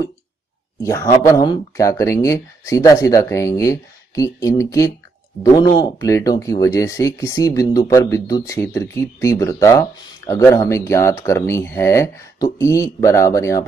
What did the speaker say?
यहां पर हम क्या करेंगे, सीधा सीधा कहेंगे कि इनके दोनों प्लेटों की वजह से किसी बिंदु पर विद्युत क्षेत्र की तीव्रता अगर हमें ज्ञात करनी है तो E बराबर यहां पर।